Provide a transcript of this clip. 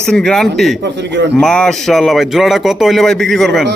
Guarantee. 100% guarantee। মাশাআল্লাহ ভাই, জোড়াটা কত হইলে ভাই বিক্রি করবেন?